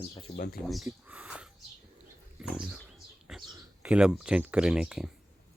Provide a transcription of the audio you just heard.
પાછું બાંધી મૂક્યું, ખીલા ચેન્જ કરી નાખી.